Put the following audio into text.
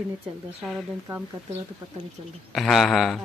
नहीं चल रहा, सारा दिन काम करते रहो तो पता नहीं चल रहा। हाँ हाँ।